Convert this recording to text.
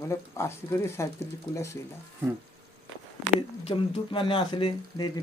ବୋଲେ ଆସିକରି ସାବିତ୍ରୀ କୂଲେ ଶୋଇଲା। ଯେ ଯମଦୂତ ମାନେ ଆସିଲେ, ନେଇ।